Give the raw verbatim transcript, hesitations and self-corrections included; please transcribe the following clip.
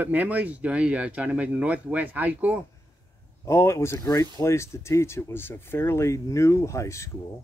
Memories during your time at Northwest High School? Oh, it was a great place to teach. It was a fairly new high school.